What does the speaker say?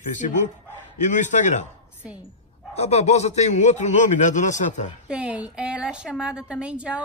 Facebook e no Instagram. Sim. A babosa tem um outro nome, né, dona Santa? Tem. Ela é chamada também de